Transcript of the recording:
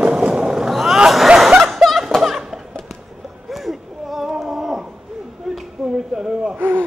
Vittu mitä hyvä.